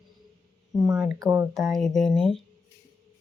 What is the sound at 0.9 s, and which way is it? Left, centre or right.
Speech, centre.